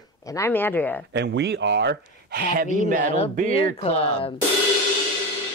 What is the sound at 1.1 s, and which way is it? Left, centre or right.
Speech, right.